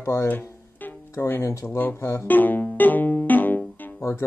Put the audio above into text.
By going into low pass or